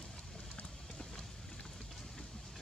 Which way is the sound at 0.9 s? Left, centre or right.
Left.